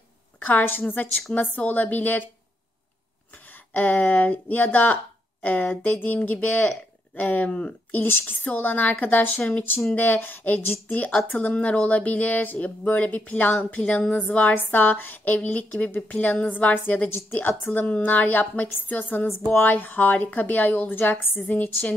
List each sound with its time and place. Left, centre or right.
0.4 s speech: left
3.7 s speech: left
8.0 s speech: left